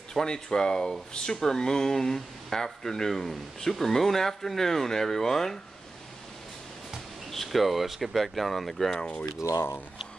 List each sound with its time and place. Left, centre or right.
0.1 s speech: centre
7.2 s speech: centre